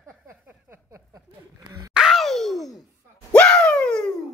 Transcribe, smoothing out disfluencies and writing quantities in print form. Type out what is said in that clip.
Ow! Woo!